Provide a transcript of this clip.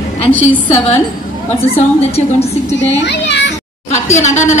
And she's 7. What's the song that you're going to sing today? කට්ටිය නටන්න.